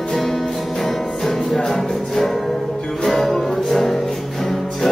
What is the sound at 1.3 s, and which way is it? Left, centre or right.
Music, centre.